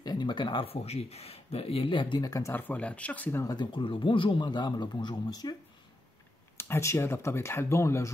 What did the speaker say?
يعني ما كنعرفوهش، يلاه بدينا كنتعرفوا على هذا الشخص، إذا غادي نقولوا له bonjour madame ولا bonjour monsieur. هادشي هذا بطبيعة الحال dans la.